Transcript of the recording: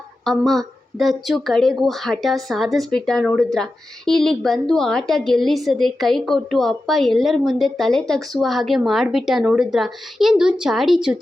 ಅಮ್ಮ, ದಚ್ಚು ಕಡೆಗೂ ಹಠ ಸಾಧಿಸ್ಬಿಟ್ಟ ನೋಡಿದ್ರ. ಇಲ್ಲಿಗೆ ಬಂದು ಆಟ ಗೆಲ್ಲಿಸದೆ ಕೈ ಕೊಟ್ಟು ಅಪ್ಪ ಎಲ್ಲರ ಮುಂದೆ ತಲೆ ತಗ್ಗಿಸುವ ಹಾಗೆ ಮಾಡಿಬಿಟ್ಟ ನೋಡಿದ್ರ ಎಂದು ಚಾಡಿ.